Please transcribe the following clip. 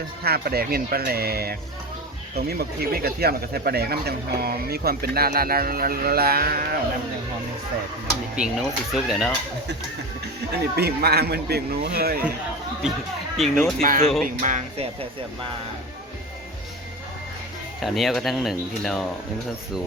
ทาปลาแดก เน้นปลาแดก ต้องมีบักพริก มีกระเทียม แล้วก็ใส่ปลาแดกนำจั่งหอม มีความเป็นลาวๆๆๆ นำจั่งหอมจั่งแซ่บ นี่ปิ้งหนูสิสุกแล้วเนาะ อันนี้ปิ้งบาง มันปิ้งหนูเฮ้ย ปิ้งหนูสิสุก ปิ้งบาง แซ่บแท้แซ่บว่า ข้าวเหนียวก็ทั้งหนึ่งพี่น้อง ยังบ่ทันสุ